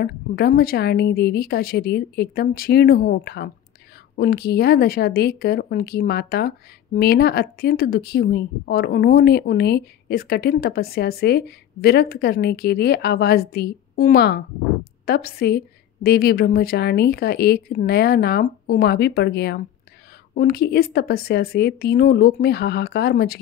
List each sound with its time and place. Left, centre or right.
0.0 s speech: left